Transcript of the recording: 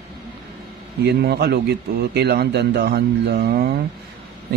Yan mga kalugit, oh, kailangan dandahan lang.